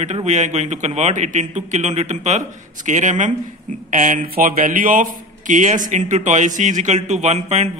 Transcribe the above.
We are going to convert it into kilonewton per square mm, and for value of Ks into tau AC is equal to 1.1.